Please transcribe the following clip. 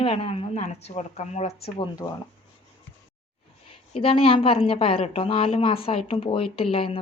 വേണം നമ്മൾ നനച്ച് കൊടുക്കാൻ, മുളച്ച് പൊന്തുവോളം. ഇതാണ് ഞാൻ പറഞ്ഞ പയർ കേട്ടോ. 4 മാസമായിട്ടും പോയിട്ടില്ല എന്ന്.